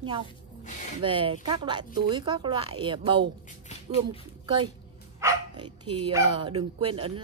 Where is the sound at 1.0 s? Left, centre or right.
Centre.